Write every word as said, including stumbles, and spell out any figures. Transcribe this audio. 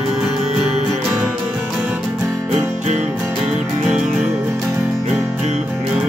Do, do, do, do, do, do, do.